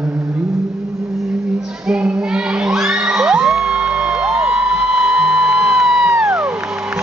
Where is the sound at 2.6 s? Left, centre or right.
Centre.